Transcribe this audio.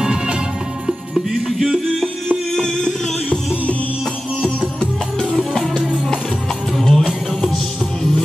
Bir gönül oyunu oynamıştı.